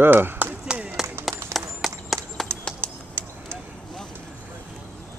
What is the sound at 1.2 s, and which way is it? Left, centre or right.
Clip-clop, right.